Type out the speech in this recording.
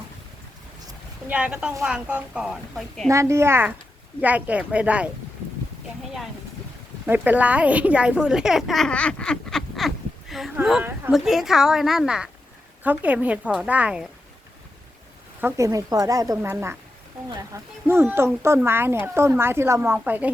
คุณยายก็ต้องวางกล้องก่อนค่อยแกะ นาเดีย ยายแกะไม่ได้ แกะให้ยายหน่อยสิ ไม่เป็นไร ยายพูดเล่น หนูหา เมื่อกี้เขาไอ้นั่นน่ะ เขาเก็บเห็ดเผาะได้ เขาเก็บเห็ดเผาะได้ตรงนั้นน่ะ ตรงไหนคะ นู่นตรงต้นไม้เนี่ย ต้นไม้ที่เรามองไปก็